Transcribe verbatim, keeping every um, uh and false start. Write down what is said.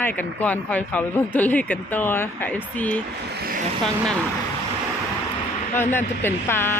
กันก่อนค่อยเข้าไปเบิ่งตัวเลขกันต่อค่ะ FC ฝั่งนั้น ฝั่งนั้นจะเป็นป่า